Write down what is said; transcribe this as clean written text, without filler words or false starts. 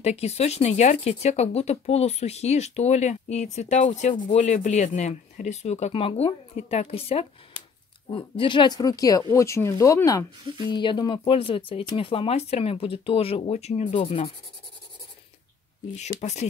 Такие сочные, яркие, те как будто полусухие, что ли. И цвета у тех более бледные. Рисую как могу, и так, и сяк. Держать в руке очень удобно. И я думаю, пользоваться этими фломастерами будет тоже очень удобно. И еще последний.